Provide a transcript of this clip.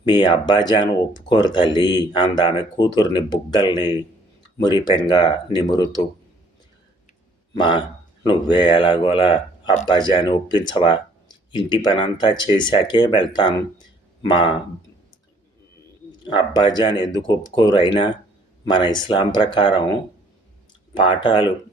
మీ అబ్బాజాను ఒప్పుకోరు తల్లి అందామె కూతుర్ని బుగ్గల్ని మురిపెంగా నిమురుతూ. మా నువ్వే ఎలాగోలా అబ్బాజాని ఒప్పించవా? ఇంటి పనంతా చేశాకే వెళ్తాను. మా అబ్బాజాన్ ఎందుకు ఒప్పుకోరు? అయినా మన ఇస్లాం ప్రకారం పాఠాలు.